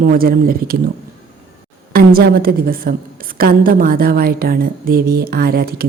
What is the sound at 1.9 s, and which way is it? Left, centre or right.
A woman's voice, right.